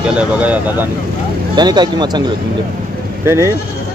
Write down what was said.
केलाय बघा या दादाने. त्याने काय किंमत सांगितली होती म्हणजे? त्याने.